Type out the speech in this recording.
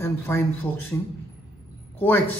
And fine focusing, coax.